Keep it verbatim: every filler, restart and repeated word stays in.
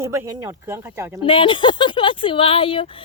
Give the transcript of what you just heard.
บ่เห็นหยอดเครื่องเขาเจ้าจะมัน แน่น กำลังสิว่าอยู่